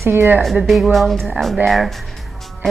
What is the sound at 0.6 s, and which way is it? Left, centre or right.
A woman's voice, centre.